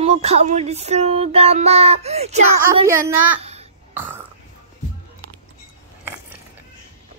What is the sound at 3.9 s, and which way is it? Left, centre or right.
Burping, centre.